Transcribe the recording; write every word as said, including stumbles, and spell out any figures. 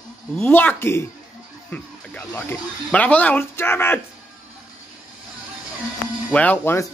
Lucky! I got lucky. But I thought that was, damn it! Well, one is.